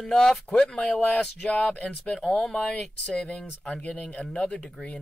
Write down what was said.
Enough, quit my last job, and spent all my savings on getting another degree in